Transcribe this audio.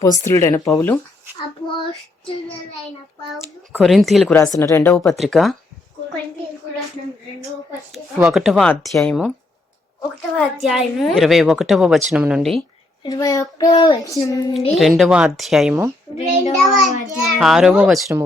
అపోస్తలుడైన పౌలు అపోస్తలుడైన పౌలు కొరింథీయులకు రాసిన రెండవ పత్రిక కొరింథీయులకు రాసిన రెండవ పత్రిక 1వ అధ్యాయము 1వ అధ్యాయము 21వ వచనం నుండి 21వ వచనం నుండి 2వ అధ్యాయము రెండవ అధ్యాయము 6వ వచనము.